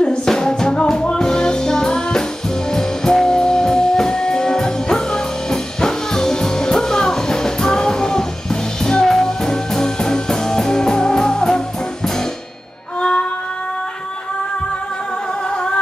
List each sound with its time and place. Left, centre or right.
0.0 s music: centre
13.0 s music: left